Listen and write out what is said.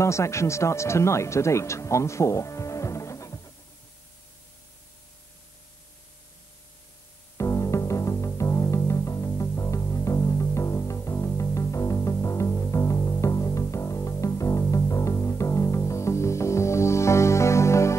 Class action starts tonight at 8 on 4.